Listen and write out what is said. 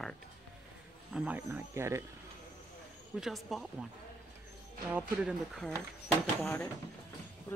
I might not get it. We just bought one. But I'll put it in the cart, think about it.